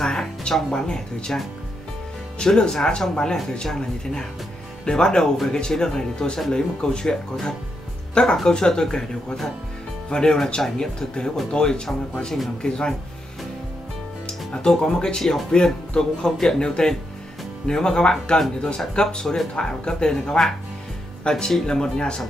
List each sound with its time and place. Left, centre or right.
0.0 s speech: centre
14.2 s speech: centre